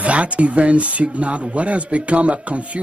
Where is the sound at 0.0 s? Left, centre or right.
Right.